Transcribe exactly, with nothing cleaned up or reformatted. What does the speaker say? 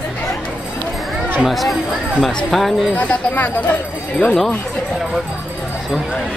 Más, más panes. Yo no. So.